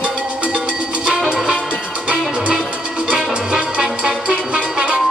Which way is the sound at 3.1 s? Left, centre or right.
Right.